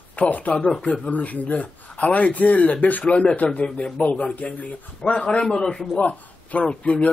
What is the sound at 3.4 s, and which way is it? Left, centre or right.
A man's voice, left.